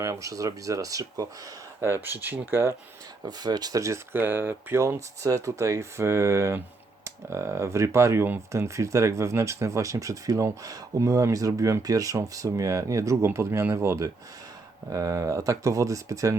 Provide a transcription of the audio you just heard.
Ja muszę zrobić zaraz szybko przycinkę w 45. Tutaj w riparium, ten filterek wewnętrzny właśnie przed chwilą umyłem i zrobiłem pierwszą w sumie, nie, drugą podmianę wody. A tak to wody specjalnie.